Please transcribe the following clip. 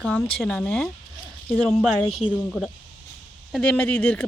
காமிச்சேன் நான். இது ரொம்ப அழகி இதுவும் கூட. அதே மாதிரி இது இருக்குது.